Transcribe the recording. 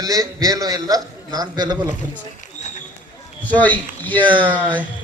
Bail ಇಲ್ಲ, non bailable offence. So.